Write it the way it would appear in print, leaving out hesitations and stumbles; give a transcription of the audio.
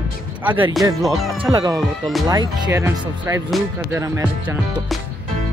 अगर यह व्लॉग अच्छा लगा होगा तो like, share and subscribe ज़रूर कर देना मेरे चैनल को।